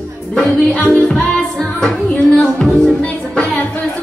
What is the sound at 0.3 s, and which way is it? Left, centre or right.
Music, centre.